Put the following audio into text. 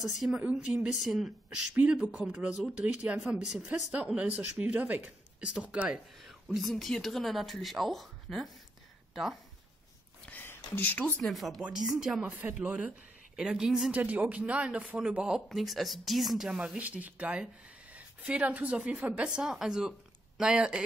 Das hier mal irgendwie ein bisschen Spiel bekommt oder so, drehe ich die einfach ein bisschen fester und dann ist das Spiel wieder weg. Ist doch geil. Und die sind hier drinnen natürlich auch, ne? Da. Und die Stoßdämpfer, boah, die sind ja mal fett, Leute. Ey, dagegen sind ja die Originalen da vorne überhaupt nichts. Also die sind ja mal richtig geil. Federn tut es auf jeden Fall besser. Also, naja,